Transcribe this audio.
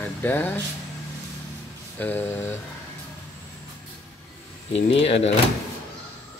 Ada ini adalah.